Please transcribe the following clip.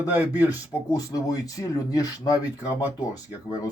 Виглядає більш спокусливою ціллю, ніж навіть Краматорськ, як ви розумієте.